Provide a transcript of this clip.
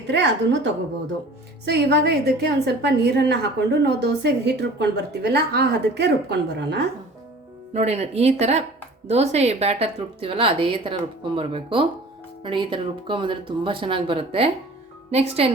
ಇದ್ದರೆ ಅದನ್ನು ತಗೋಬೋದು. ಸೊ ಇವಾಗ ಇದಕ್ಕೆ ಒಂದು ಸ್ವಲ್ಪ ನೀರನ್ನು ಹಾಕೊಂಡು ನಾವು ದೋಸೆಗೆ ಹಿಟ್ಟು ರುಬ್ಕೊಂಡು ಬರ್ತೀವಲ್ಲ, ಆ ಹದಕ್ಕೆ ರುಬ್ಕೊಂಡು ಬರೋಣ. ನೋಡಿ, ಈ ಥರ ದೋಸೆ ಬ್ಯಾಟರ್ ರುಬ್ತೀವಲ್ಲ, ಅದೇ ಥರ ರುಬ್ಕೊಂಬರ್ಬೇಕು. ನೋಡಿ, ಈ ಥರ ರುಬ್ಕೊಂಬಂದ್ರೆ ತುಂಬ ಚೆನ್ನಾಗಿ ಬರುತ್ತೆ. ನೆಕ್ಸ್ಟ್ ಏನು?